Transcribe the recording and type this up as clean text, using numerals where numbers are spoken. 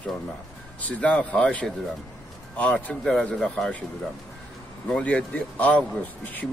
Sizdən xahiş edirəm, artıq dərəcədə xahiş edirəm. 07 avqust.